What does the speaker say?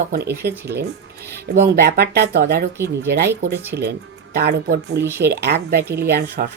তখন এসেছিলেন এবং ব্যাপারটা তদারকি নিজেরাই করেছিলেন। তার উপর পুলিশের এক ব্যাটালিয়ন।